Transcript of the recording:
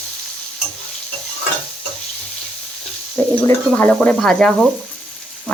তো এগুলো একটু ভালো করে ভাজা হোক।